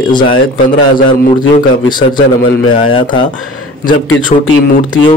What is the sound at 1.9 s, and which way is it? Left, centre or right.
Speech, centre.